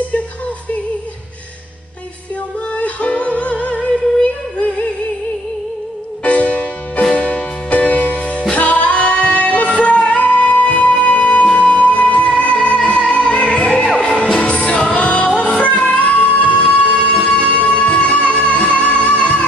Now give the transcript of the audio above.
Your coffee, I feel my heart rearrange. I'm afraid, so afraid.